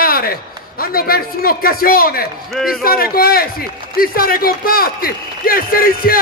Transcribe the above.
Hanno perso un'occasione di stare coesi, di stare compatti, di essere insieme.